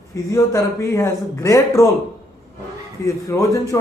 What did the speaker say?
Physiotherapy has great role. Frozen.